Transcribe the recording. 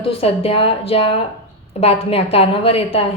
सध्या ज्या बातम्या कानावर येत आहे.